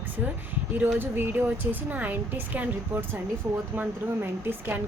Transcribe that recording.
ఈరోజు వీడియో వచ్చేసి నా NT scan reports అండి. ఫోర్త్ మంత్లో మేము ఎన్టీ స్కాన్.